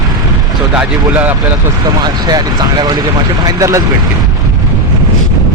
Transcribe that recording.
So दाजी बोला, आपल्याला स्वस्त मासे आणि चांगल्या क्वालिटीचे मासे भाईंदरलाच भेटतील.